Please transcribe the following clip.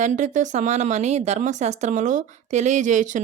తండ్రితో సమానమని ధర్మశాస్త్రములు తెలియజేయుచున్నవి.